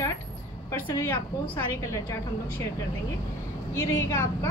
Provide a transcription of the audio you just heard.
Chart personally आपको सारे colour chart हम लोग शेयर कर देंगे। ये रहेगा आपका।